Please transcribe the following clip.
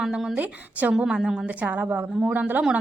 మందంగా ఉంది, చెంబు మందంగా ఉంది, చాలా బాగుంది. 300.